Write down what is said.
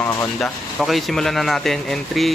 Mga Honda. Okay, simulan na natin in 3,